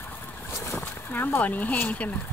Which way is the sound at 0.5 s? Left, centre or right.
Left.